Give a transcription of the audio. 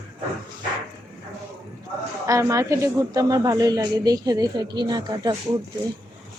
আর মার্কেটে ঘুরতে আমার ভালোই লাগে, দেখে দেখে কেনাকাটা করতে।